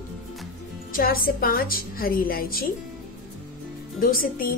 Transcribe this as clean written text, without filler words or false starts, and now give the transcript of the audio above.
4 से 5 हरी इलायची, 2 से 3